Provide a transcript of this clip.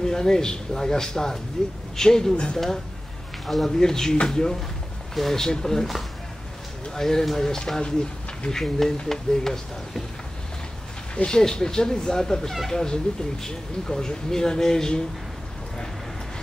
Milanese, la Gastaldi, ceduta alla Virgilio, che è sempre a Elena Gastaldi, discendente dei Gastaldi, e si è specializzata questa casa editrice in cose milanesi.